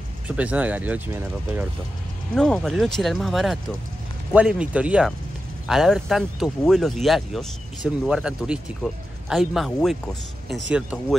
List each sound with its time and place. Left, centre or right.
0.3 s speech: centre